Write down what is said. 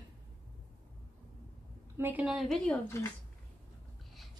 Make another video of these.